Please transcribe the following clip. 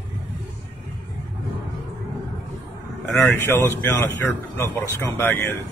And Ernie Shell, let's be honest, you're nothing but a scumbag.